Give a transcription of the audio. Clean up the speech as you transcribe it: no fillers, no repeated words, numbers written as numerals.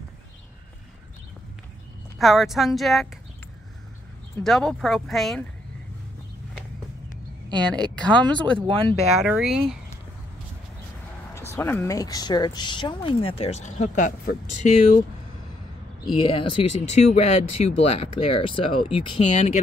Power tongue jack, double propane, and it comes with one battery. Just want to make sure it's showing that there's hookup for two. Yeah, so you're seeing two red, two black there. So you can get